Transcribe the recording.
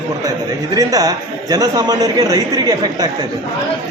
ಕೊಡ್ತಾ ಇದ್ದಾರೆ. ಇದರಿಂದ ಜನಸಾಮಾನ್ಯರಿಗೆ, ರೈತರಿಗೆ ಎಫೆಕ್ಟ್ ಆಗ್ತಾ ಇದೆ.